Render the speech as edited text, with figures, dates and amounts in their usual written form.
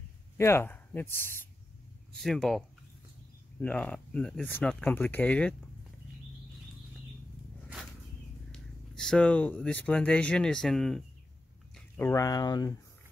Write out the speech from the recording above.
Yeah, it's simple. No, it's not complicated. So this plantation is in around